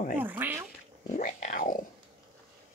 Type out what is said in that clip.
Wow.